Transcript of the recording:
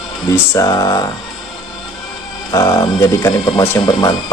Bisa menjadikan informasi yang bermanfaat.